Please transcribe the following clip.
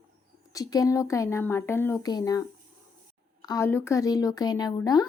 చికెన్లోకైనా మటన్లోకైనా ఆలు కర్రీలోకైనా కూడా.